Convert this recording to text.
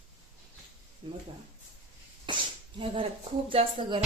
बघा, ह्या घरात खूप जास्त गरम.